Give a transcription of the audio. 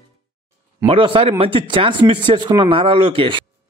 మరోసారి మంచి chance miss చేసుకున్న నారా లోకేష్.